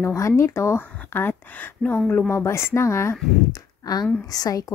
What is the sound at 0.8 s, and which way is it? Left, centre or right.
Speech, left.